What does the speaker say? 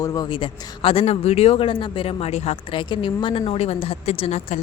ಗೌರವವಿದೆ. ಅದನ್ನು ವಿಡಿಯೋಗಳನ್ನು ಬೇರೆ ಮಾಡಿ ಹಾಕ್ತಾರೆ. ಯಾಕೆ ನಿಮ್ಮನ್ನು ನೋಡಿ ಒಂದು 10 ಜನ.